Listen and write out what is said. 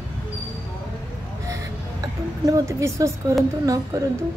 ଆପଣମାନେ ମୋତେ ବିଶ୍ୱାସ କରନ୍ତୁ ନ କରନ୍ତୁ।